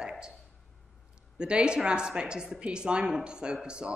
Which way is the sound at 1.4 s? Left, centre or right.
Centre.